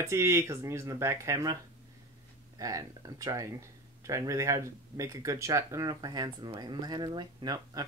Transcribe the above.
TV because I'm using the back camera, and I'm trying really hard to make a good shot. I don't know if my hand's in the way. Is my hand in the way? No.